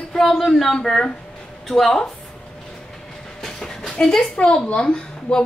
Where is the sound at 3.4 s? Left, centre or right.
Centre.